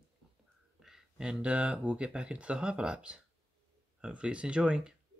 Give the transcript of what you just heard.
And we'll get back into the hyperlapse. Hopefully it's enjoying.